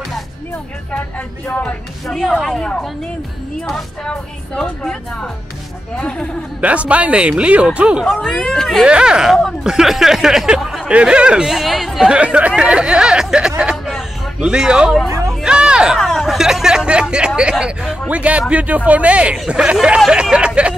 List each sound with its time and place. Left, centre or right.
2.0 s speech: centre
3.7 s speech: centre
6.6 s speech: right
8.0 s speech: centre
8.8 s speech: centre
9.3 s speech: centre
10.9 s speech: right
11.4 s speech: centre
12.1 s speech: right
15.4 s a sound: centre
16.0 s hubbub: centre
16.3 s speech: centre; by 19.3 s right
19.3 s speech: centre